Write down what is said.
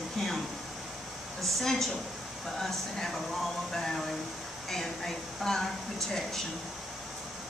County. Essential for us to have a Laurel Valley and a fire protection.